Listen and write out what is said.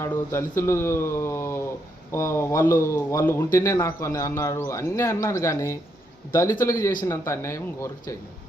దళితులు వాళ్ళు వాళ్ళు ఉంటేనే నాకు అని అన్నాడు, అన్నీ అన్నాడు. కానీ దళితులకు చేసినంత అన్యాయం ఇంకొకరికి చేయలేదు.